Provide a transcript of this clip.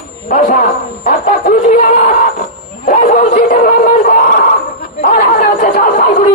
ভাষা। একটা Cooch Behar Rajbanshi development board, আর একটা হচ্ছে জলপাইগুড়ি।